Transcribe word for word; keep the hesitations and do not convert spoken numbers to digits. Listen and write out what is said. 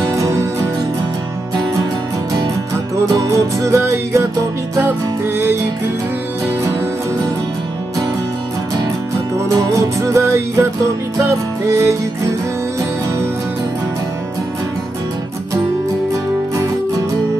鳩のつがいが飛び立ってゆく。鳩のつがいが飛び立ってゆく。